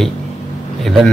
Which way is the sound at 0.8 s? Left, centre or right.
Centre.